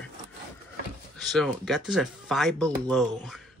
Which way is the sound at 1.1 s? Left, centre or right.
Centre.